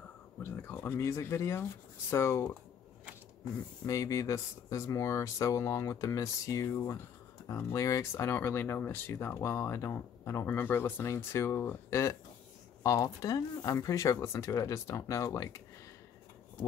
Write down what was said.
What is it called? A music video. So maybe this is more so along with the Miss You lyrics. I don't really know Miss You that well. I don't remember listening to it often. I'm pretty sure I've listened to it. I just don't know like